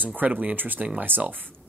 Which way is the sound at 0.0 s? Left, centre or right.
Right.